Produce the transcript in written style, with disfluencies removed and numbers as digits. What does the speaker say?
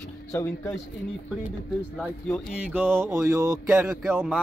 So in case any predators like your eagle or your caracal